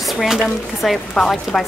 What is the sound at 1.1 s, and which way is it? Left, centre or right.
Speech, centre.